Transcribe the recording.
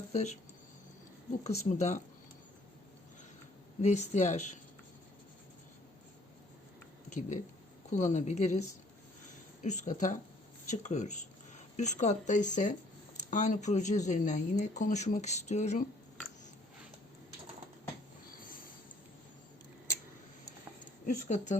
Bu kısmı da vestiyer gibi kullanabiliriz. Üst kata çıkıyoruz. Üst katta ise aynı proje üzerinden yine konuşmak istiyorum. Üst katın